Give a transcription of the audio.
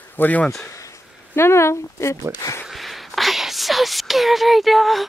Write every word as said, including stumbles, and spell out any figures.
What do you want? No, no, no. What? I am so scared right now.